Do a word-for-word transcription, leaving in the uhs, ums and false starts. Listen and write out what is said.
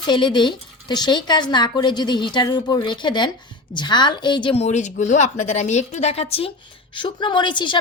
ফেলে দেই। তো সেই কাজ না করে যদি হিটারের উপর রেখে দেন, ঝাল এই যে মরিচগুলো আপনাদের আমি একটু দেখাচ্ছি, শুকনো মরিচ হিসাবে।